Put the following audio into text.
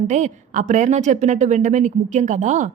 అంటే ఆ ప్రేరణ చెప్పినట్టు వినడమే నీకు ముఖ్యం కదా.